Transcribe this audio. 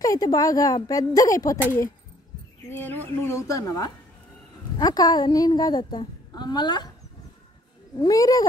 అయితే బాగా పెద్దగా అయిపోతాయి. నేను నువ్వు చదువుతున్నావా? కాదు, నేను కాదత్త. మళ్ళా మీరే.